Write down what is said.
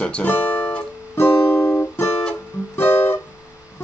Hätte.